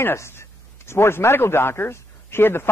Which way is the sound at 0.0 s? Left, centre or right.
Left.